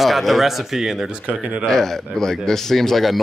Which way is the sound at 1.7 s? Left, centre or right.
Centre.